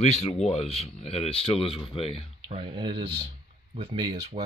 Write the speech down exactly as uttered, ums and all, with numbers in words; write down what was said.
Least it was, and it still is with me. Right, and it is with me as well.